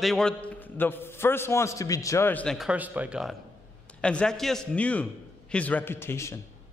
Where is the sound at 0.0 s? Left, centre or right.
Centre.